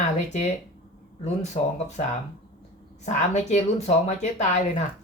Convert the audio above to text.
เลยเจ๊ ลุ้นสองกับสาม สามเลยเจ๊ลุ้นสองมาเจ๊ตายเลยนะ